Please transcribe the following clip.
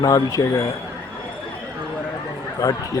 அபிஷேக காட்சி.